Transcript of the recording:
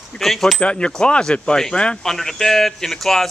You could put that in your closet, bike man. Under the bed, in the closet.